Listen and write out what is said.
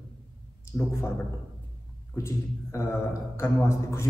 Look forward to, کوئی چیز کرن واسطے خوشی۔